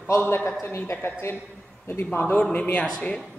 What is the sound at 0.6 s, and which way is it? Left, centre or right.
Speech, left.